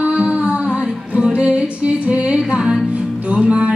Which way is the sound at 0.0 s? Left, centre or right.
Right.